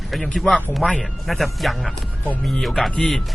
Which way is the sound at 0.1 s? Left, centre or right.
Centre.